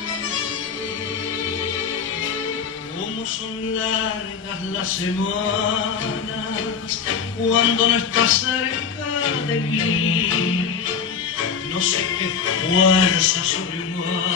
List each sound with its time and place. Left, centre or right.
7.4 s music: left
11.7 s music: left